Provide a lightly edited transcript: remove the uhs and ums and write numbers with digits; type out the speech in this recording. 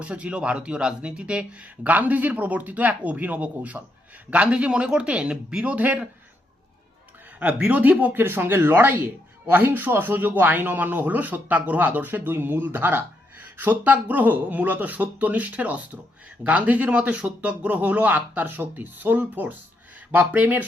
ছিল ভারতীয় রাজনীতিতে গান্ধীজির প্রবর্তিত এক অভিনব কৌশল। গান্ধীজি মনে করতেন বিরোধী পক্ষের সঙ্গে লড়াইয়ে অহিংস, অসহযোগ ও আইন অমান্য হল সত্যাগ্রহ আদর্শের দুই মূল ধারা। সত্যাগ্রহ মূলত সত্যনিষ্ঠের অস্ত্র। গান্ধীজির মতে সত্যাগ্রহ হল আত্মার শক্তি, সোল ফোর্স বা প্রেমের।